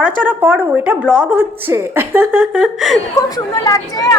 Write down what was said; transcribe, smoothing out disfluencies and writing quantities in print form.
নড়াচড়া করো, এটা ব্লগ হচ্ছে। খুব সুন্দর লাগছে।